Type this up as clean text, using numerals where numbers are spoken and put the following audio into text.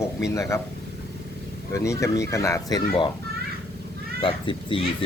6 มิลนะครับ ตัวนี้จะมีขนาดเซนบอก ตัด 14